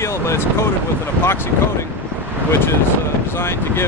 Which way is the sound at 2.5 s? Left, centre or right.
Left.